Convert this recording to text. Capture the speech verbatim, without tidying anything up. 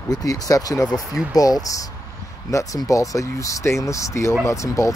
With the exception of a few bolts, nuts and bolts. I use stainless steel nuts and bolts.